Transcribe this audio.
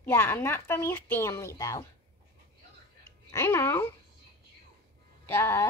Yeah, I'm not from your family, though. I know. Duh.